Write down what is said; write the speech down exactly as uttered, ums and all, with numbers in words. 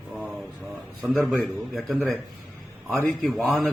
ಆ, ಸ- ಸಂದರ್ಭ ಇದು. ಯಾಕಂದರೆ ಆ ರೀತಿ ವಾಹನ.